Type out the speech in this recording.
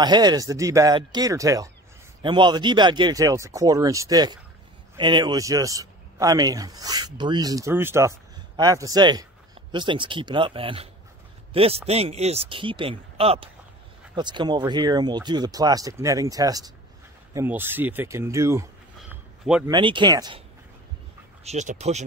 My head is the D-Bad Gatortail. And while the D-Bad Gatortail is a quarter inch thick, and it was just, I mean, breezing through stuff, I have to say, this thing's keeping up, man. This thing is keeping up. Let's come over here and we'll do the plastic netting test, and we'll see if it can do what many can't. It's just a push and